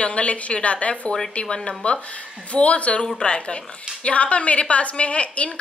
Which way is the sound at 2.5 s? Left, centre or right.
Left.